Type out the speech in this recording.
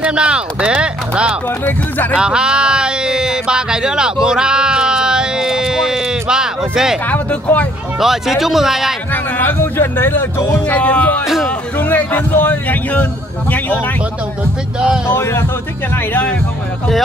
Xem nào, thế nào. Hai, ba cái nữa nào. 1, 2, 3, ok. Rồi, xin chúc mừng hai anh. Nói câu chuyện đấy là chú nghe tiếng rồi. Chú nghe tiếng rồi. Nhanh hơn anh. Tuấn thích đây. Tôi là tôi thích cái này đây, không phải là không.